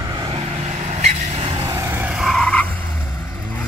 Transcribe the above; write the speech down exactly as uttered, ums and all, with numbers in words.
(no speech)